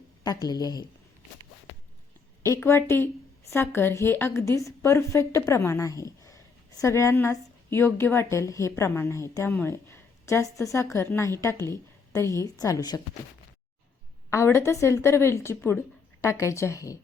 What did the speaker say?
टाकलेली आहे. एक वाटी साखर हे अगदीच परफेक्ट प्रमाण आहे. सगळ्यांनाच योग्य वाटेल हे प्रमाण आहे, त्यामुळे जास्त साखर नाही टाकली तरीही चालू शकते. आवडत असेल तर वेलची पूड टाकायची आहे.